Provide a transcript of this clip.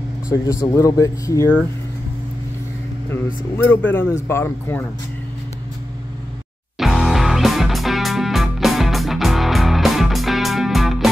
Looks like just a little bit here, and there's a little bit on this bottom corner.